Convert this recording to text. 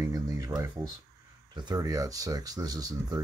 In these rifles to 30-06. This is in